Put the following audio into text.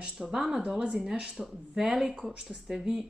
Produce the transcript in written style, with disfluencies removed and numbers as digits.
Što vama dolazi nešto veliko što ste vi